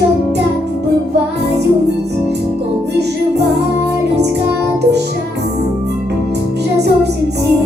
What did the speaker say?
Так вбивають, коли жива людська душа вже зовсім.